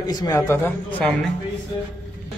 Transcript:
इसमें आता था सामने।